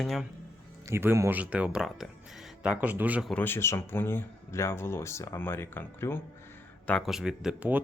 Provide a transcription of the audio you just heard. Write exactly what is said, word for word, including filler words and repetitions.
І ви можете обрати. Також дуже хороші шампуні для волосся American Crew, також від Depot.